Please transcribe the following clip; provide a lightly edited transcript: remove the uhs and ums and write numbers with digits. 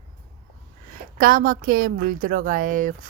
까맣게 물들어갈.